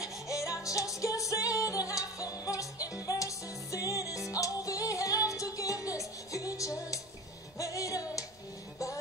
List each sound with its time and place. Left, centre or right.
0.0 s music: left